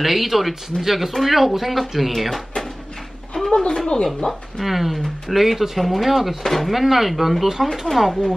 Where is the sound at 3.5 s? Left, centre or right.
Left.